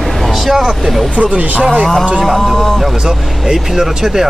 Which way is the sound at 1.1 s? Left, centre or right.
Right.